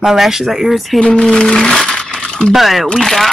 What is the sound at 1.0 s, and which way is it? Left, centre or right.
Speech, left.